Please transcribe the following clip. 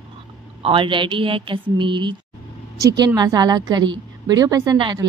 और रेडी है कश्मीरी चिकन मसाला करी। वीडियो पसंद आए तो।